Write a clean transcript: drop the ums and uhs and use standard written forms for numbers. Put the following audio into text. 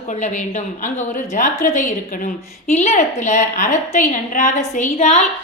கொள்ள வேண்டும். அங்கே ஒரு ஜாக்கிரதை இருக்கணும். இல்லறத்தில் அறத்தை நன்றாக செய்தால்.